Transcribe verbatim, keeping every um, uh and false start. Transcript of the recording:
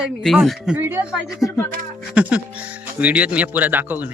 तीन. व्हिडिओ पाहिजे तर बघा. व्हिडिओत मी पुरा दाखवू.